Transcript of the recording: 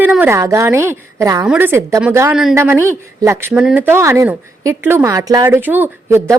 దినము రాగానే రాముడు సిద్ధముగా నుండమని లక్ష్మణునితో అనెను. ఇట్లు మాట్లాడుచూ యుద్ధ.